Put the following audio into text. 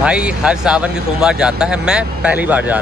भाई हर सावन के सोमवार जाता है, मैं पहली बार जा रहा।